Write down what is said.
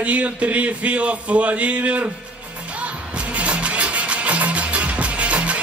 1, Трефилов Владимир.